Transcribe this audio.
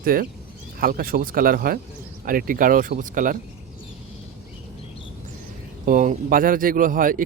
হালকা সবুজ কালার হয় আর একটি গাঢ় সবুজ কালার। এবং বাজারে যেগুলো হয়।